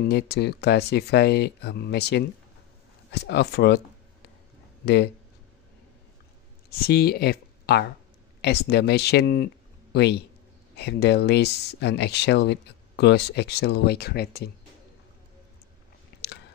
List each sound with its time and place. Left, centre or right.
0.1 s speech: left
4.8 s speech: left
6.8 s speech: left